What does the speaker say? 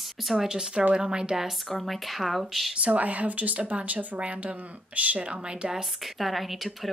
So I just throw it on my desk or my couch. So I have just a bunch of random shit on my desk that I need to put